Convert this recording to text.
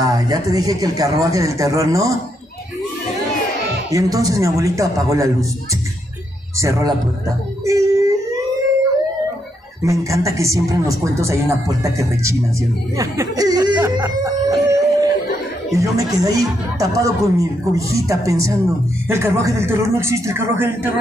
Ya te dije que el carruaje del terror no. Y entonces mi abuelita apagó la luz, cerró la puerta. Me encanta que siempre en los cuentos hay una puerta que rechina, ¿sí o no? Y yo me quedé ahí tapado con mi cobijita pensando, el carruaje del terror no existe, el carruaje del terror.